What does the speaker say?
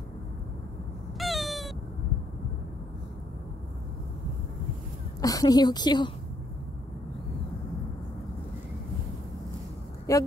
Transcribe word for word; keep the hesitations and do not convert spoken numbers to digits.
아니, 여기요. 여기.